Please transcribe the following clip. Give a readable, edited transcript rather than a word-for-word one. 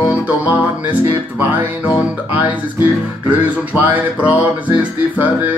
Und Tomaten, es gibt Wein und Eis, es gibt Klöß und Schweinebraten, es ist die vierte.